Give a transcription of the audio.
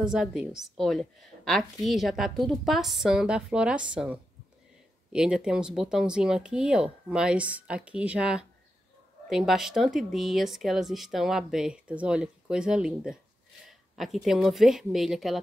A Deus. Olha, aqui já tá tudo passando a floração. E ainda tem uns botãozinhos aqui, ó, mas aqui já tem bastante dias que elas estão abertas. Olha que coisa linda. Aqui tem uma vermelha que ela